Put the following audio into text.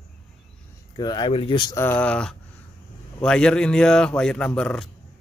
Okay, I will use a wire in here, wire number.